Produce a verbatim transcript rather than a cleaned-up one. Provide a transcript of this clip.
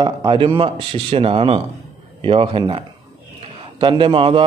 അരുമ ശിഷ്യനാണ് യോഹന്നാൻ. തന്റെ മാതാ.